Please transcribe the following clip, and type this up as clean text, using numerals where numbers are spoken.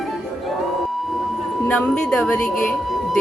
ನಂಬಿದವರಿಗೆ.